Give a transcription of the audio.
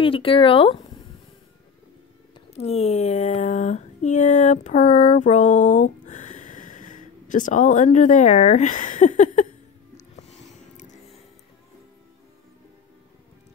Pretty girl. Yeah, Pearl. Just all under there.